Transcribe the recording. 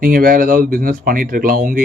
நீங்கள் வேறு ஏதாவது பிஸ்னஸ் பண்ணிட்டு இருக்கலாம். உங்கள்